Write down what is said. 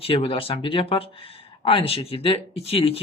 2'ye bölersem 1 yapar. Aynı şekilde 2 ile 2.